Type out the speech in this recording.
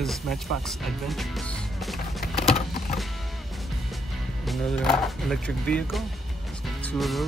Matchbox Adventures. Another electric vehicle. It's got two of those.